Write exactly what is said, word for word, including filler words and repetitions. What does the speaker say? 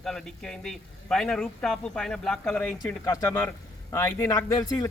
Colour dicky అయింది. పైన roof top పైన బ్లాక్ కలర్ వేయించిండు కస్టమర్. ఇది నాకు తెలిసి.